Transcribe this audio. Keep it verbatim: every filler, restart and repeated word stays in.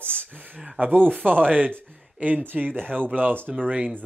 Have all fired into the Hellblaster Marines.